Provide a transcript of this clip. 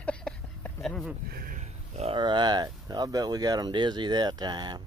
All right. I bet we got them dizzy that time.